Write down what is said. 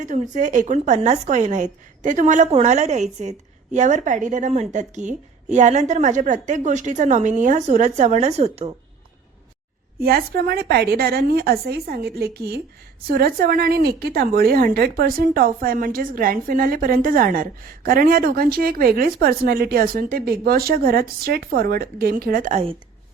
तुमचे एकूण 50 कॉईन आहेत, ते तुम्हाला कोणाला द्यायचे आहेत? यावर पॅडीदादा म्हणतात की यानंतर माझ्या प्रत्येक गोष्टीचा नॉमिनी हा सूरज चव्हाणच होतो. याचप्रमाणे पॅडीदादांनी असंही सांगितले की सूरज चव्हाण आणि निक्की तांबोळी 100% टॉप 5 म्हणजेच ग्रँड फिनालेपर्यंत जाणार, कारण या दोघांची एक वेगळीच पर्सनॅलिटी असून ते बिग बॉसच्या घरात straight forward game खेळत आहेत.